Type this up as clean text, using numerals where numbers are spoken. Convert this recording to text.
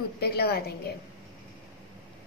Toothpick लगा देंगे।